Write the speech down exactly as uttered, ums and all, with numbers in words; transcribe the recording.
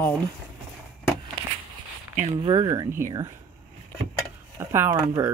Inverter in here, a power inverter.